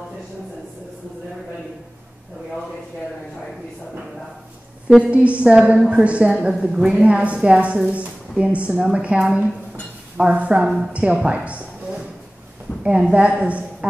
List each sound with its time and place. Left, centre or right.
4.8 s a woman's voice: right
12.8 s a woman's voice: right